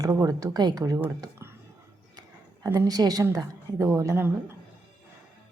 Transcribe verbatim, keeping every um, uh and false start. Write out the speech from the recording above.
കൊടുത്തു, കൈക്കുഴി കൊടുത്തു. അതിന് ശേഷം ദാ ഇതുപോലെ നമ്മൾ.